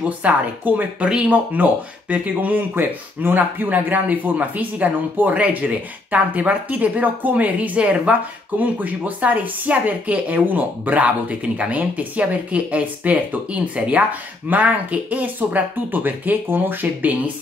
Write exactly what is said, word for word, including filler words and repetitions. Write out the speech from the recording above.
Può stare come primo no, perché comunque non ha più una grande forma fisica, non può reggere tante partite, però come riserva comunque ci può stare, sia perché è uno bravo tecnicamente, sia perché è esperto in Serie A, ma anche e soprattutto perché conosce benissimo.